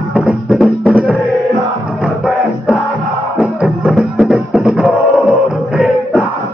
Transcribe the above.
Siap berpesta.